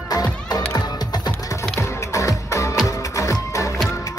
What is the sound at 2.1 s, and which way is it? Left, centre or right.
Music, left.